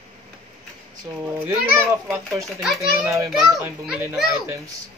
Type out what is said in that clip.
So, yun yung mga factors na tinitingnan namin bago kami bumili ng items.